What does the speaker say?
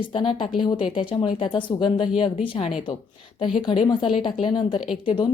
शिजताना टाकले होते, त्याच्यामुळे त्याचा सुगंधही अगदी छान येतो. तर हे खडे मसाले टाकल्यानंतर 1 ते 2.